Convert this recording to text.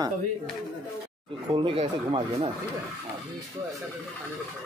कभी तो खोलने का ऐसे घुमा के ना, ठीक है। अभी इसको ऐसा करके पानी को।